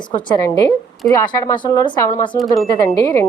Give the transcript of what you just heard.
తీసుకొచ్చారండి. ఇది ఆషాఢ మాసంలో, శ్రావణ మాసంలో దొరుకుతుందండి.